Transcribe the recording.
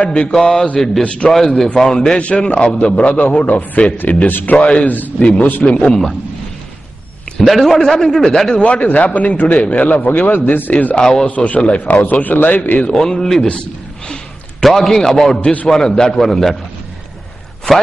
Because it destroys the foundation of the brotherhood of faith. It destroys the Muslim Ummah. That is what is happening today. That is what is happening today. May Allah forgive us. This is our social life. Our social life is only this. Talking about this one and that one and that one.